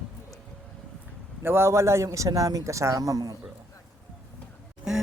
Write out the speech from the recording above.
Nawawala yung isa naming kasama, mga bro.